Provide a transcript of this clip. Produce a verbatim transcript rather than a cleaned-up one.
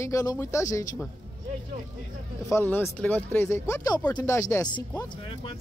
Enganou muita gente, mano. Eu falo, não, esse negócio de três aí. Quanto que é a oportunidade dessa? Cinco conto? É.